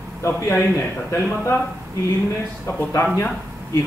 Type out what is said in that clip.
τα οποία είναι τα τέλματα, οι λίμνες, τα ποτάμια, οι